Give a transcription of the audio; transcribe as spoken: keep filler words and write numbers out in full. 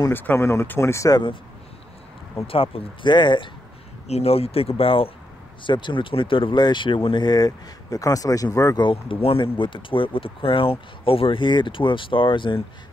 Is coming on the twenty-seventh. On top of that, you know, you think about September twenty-third of last year when they had the constellation Virgo, the woman with the twelve, with the crown over her head, the twelve stars, and